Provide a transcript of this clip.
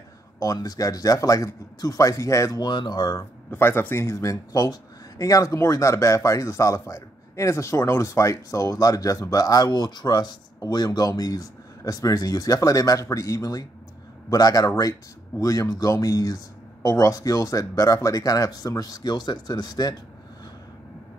On this guy just yet. I feel like two fights he has won, or the fights I've seen, he's been close. And Yanis Ghemmouri's not a bad fighter. He's a solid fighter. And it's a short notice fight, so a lot of adjustment. But I will trust William Gomis' experience in UFC. I feel like they match up pretty evenly, but I got to rate William Gomis' overall skill set better. I feel like they kind of have similar skill sets to an extent.